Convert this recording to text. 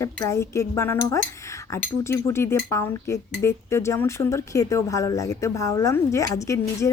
প্রায় কেক বানানো হয়, আর টুটি ফুটি দিয়ে পাউন্ড কেক দেখতেও যেমন সুন্দর, খেতেও ভালো লাগে। তো ভাবলাম যে আজকে নিজের